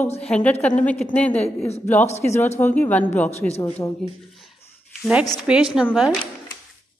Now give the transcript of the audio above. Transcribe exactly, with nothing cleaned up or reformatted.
Hundred करने में कितने ब्लॉक्स की ज़रूरत होगी? वन ब्लॉक्स की ज़रूरत होगी। Next page number.